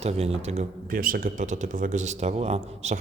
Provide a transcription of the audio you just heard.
Stawienie tego pierwszego prototypowego zestawu, a